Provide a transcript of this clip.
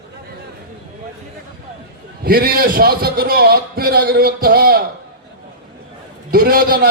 ಹಿರಿಯ ಶಾಸಕರು, ಆತ್ಮೀಯರಾಗಿರುವಂತಹ ದುರ್ಯೋಧನ.